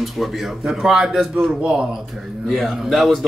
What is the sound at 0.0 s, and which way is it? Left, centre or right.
Speech, centre.